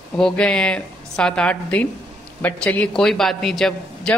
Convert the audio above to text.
हो गए हैं 7-8 दिन, बट चलिए कोई बात नहीं, जब